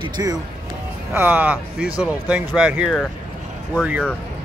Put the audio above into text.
These little things right here were your